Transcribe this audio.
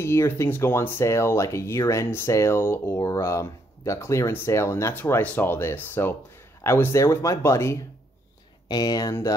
Year things go on sale, like a year-end sale or a clearance sale, and that's where I saw this. So I was there with my buddy, and